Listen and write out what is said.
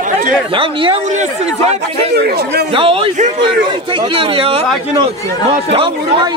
Ya niye vuruyorsunuz ya? Ya o itekliyor, o itekliyor ya. Sakin ol. Ya vurmayın.